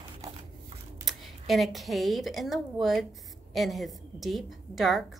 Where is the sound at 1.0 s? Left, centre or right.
Centre.